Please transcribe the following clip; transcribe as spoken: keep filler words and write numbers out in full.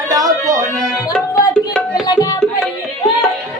போனேன். பிள்ளைகா.